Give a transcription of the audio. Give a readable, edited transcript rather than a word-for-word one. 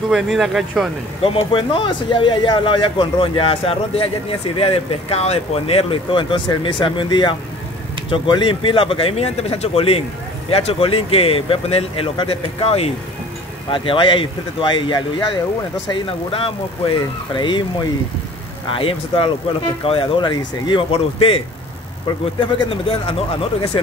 Tú venir a Cachones. ¿Cómo fue? No, eso ya había ya hablado ya con Ron, ya. O sea, Ron ya tenía esa idea del pescado, de ponerlo y todo. Entonces él me dice a mí un día, Chocolín, pila, porque a mí mi gente me decía Chocolín. Mira, Chocolín, que voy a poner el local de pescado y para que vaya y disfrute tú ahí. Ya, ya de una. Entonces ahí inauguramos, pues freímos y ahí empezó toda la locura de los pescados de a dólar y seguimos por usted. Porque usted fue quien nos metió a nosotros en ese